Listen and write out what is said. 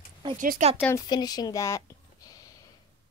I just got done finishing that.